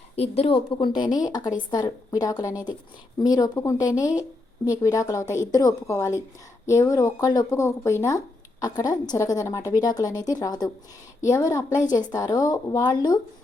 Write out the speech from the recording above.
ఇద్దరు ఒప్పుకుంటేనే అక్కడ ఇస్తారు విడాకులు అనేది. మీరు ఒప్పుకుంటేనే మీకు విడాకులు అవుతాయి. ఇద్దరు ఒప్పుకోవాలి. ఎవరు ఒక్కళ్ళు ఒప్పుకోకపోయినా అక్కడ జరగదనమాట, విడాకులు అనేది రాదు. ఎవరు అప్లై చేస్తారో వాళ్ళు.